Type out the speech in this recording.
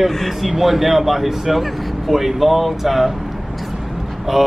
DC1 down by himself for a long time.